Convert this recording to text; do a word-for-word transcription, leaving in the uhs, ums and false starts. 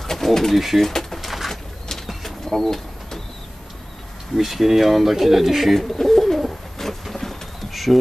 O dişi. Ha bu miskinin yanındaki de dişi. Şu.